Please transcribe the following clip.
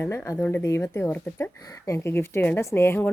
അതുകൊണ്ട് ദൈവത്തെ ഓർത്തിട്ട് ഞങ്ങൾക്ക് ഗിഫ്റ്റ് വേണ്ട, സ്നേഹം കൊണ്ട്.